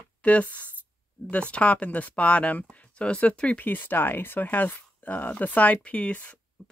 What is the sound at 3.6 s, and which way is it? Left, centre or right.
Speech, left.